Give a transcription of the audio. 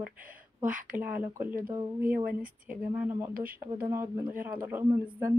واحكي لها على كل ده، وهي ونستي يا جماعة، أنا ما أقدرش ابدا اقعد من غيرها على الرغم من الزن.